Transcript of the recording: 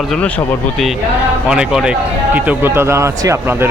জন্য সবার প্রতি অনেক অনেক কৃতজ্ঞতা জানাচ্ছি। আপনাদের।